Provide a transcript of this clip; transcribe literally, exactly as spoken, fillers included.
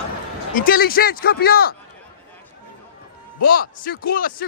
Inteligente, campeão! Boa, circula, circula.